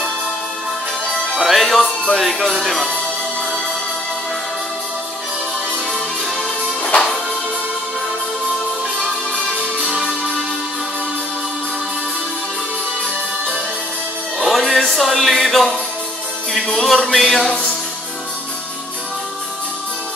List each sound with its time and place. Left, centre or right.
1.4 s music: centre
2.5 s speech: centre
6.8 s music: left
14.4 s music: centre